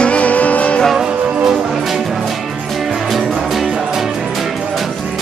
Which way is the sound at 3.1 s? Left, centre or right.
Centre.